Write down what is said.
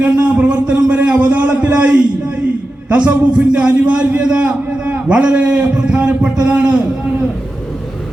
സംഘടനാ പ്രവർത്തനം വരെ അവതാളത്തിലായി. തസവ്വുഫിന്റെ അനിവാര്യത വളരെ പ്രധാനപ്പെട്ടതാണ്.